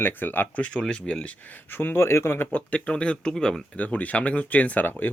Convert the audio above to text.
Excel 38, 40, 42। সুন্দর এরকম একটা প্রত্যেকটার মধ্যে কিন্তু টুপি পাবেন। এটা হুডি, সামনে কিন্তু চেন ছাড়া। এই।